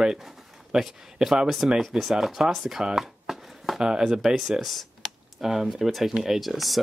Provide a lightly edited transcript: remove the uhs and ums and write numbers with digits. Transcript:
Like, if I was to make this out of plasticard as a basis, it would take me ages.